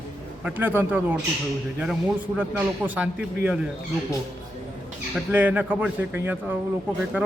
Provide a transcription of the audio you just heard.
એટલે તંત્ર દોડતું થયું છે. જ્યારે મૂળ સુરતના લોકો શાંતિપ્રિય છે લોકો, એટલે એને ખબર છે કે અહીંયા તો લોકો કંઈ કરવા.